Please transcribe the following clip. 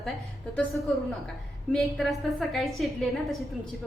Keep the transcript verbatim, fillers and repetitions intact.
तर तसं करू नका. मी एक तर असता सकाळी चिडले ना, तशी तुमची.